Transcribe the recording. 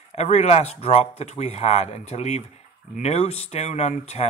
Every last drop that we had, and to leave no stone unturned.